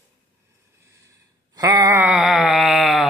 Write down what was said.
Ha!